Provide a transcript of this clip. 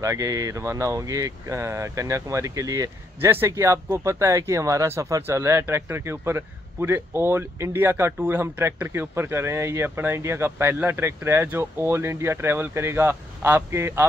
आगे रवाना होंगे कन्याकुमारी के लिए। जैसे कि आपको पता है कि हमारा सफ़र चल रहा है ट्रैक्टर के ऊपर, पूरे ऑल इंडिया का टूर हम ट्रैक्टर के ऊपर कर रहे हैं। ये अपना इंडिया का पहला ट्रैक्टर है जो all India travel करेगा। आप।